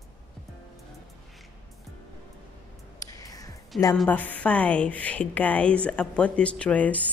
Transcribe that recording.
Number 5, guys, I bought this dress.